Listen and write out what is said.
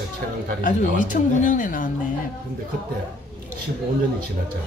최강 달인이 아주 나왔는데 2009년에 나왔네. 근데 그때 15년이 지났잖아.